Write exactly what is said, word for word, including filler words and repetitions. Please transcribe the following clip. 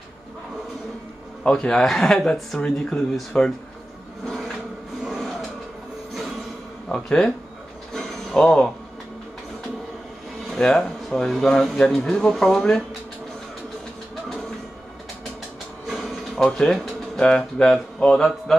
Okay, I, that's ridiculous with sword. Okay. Oh. Yeah, so he's gonna get invisible probably. Okay. Yeah, that. Oh, that, that.